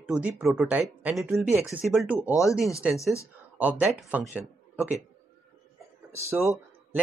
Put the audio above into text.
to the prototype and it will be accessible to all the instances of that function. Okay, so